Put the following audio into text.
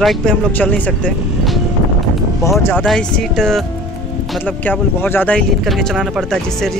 Ride पे हम लोग चल नहीं सकते, बहुत ज़्यादा ही सीट, मतलब क्या बोल, बहुत ज़्यादा ही लीन करके चलाना पड़ता है, जिससे।